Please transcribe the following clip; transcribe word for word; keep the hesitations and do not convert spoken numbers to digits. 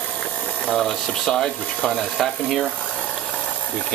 uh, subsides, which kind of has happened here, we can.